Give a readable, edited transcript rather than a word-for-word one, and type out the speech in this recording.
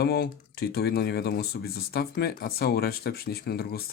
Czyli tą jedną niewiadomą sobie zostawmy, a całą resztę przenieśmy na drugą stronę.